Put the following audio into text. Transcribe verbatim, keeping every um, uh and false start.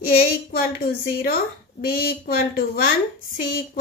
A equal to zero, B equal to one, C equal.